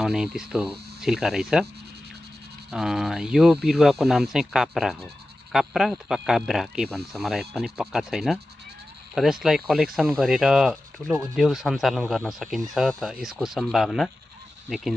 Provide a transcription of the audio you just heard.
आउने त्यस्तो छिल्का रहेछ। यो बिरुवाको नाम चाहिँ काप्रा हो। काप्रा अथवा काब्रा के भन्छ मलाई पनि पक्का छैन, तर यसलाई कलेक्सन गरेर ठुलो उद्योग सञ्चालन गर्न सकिन्छ त यसको सम्भावना देखिन्छ।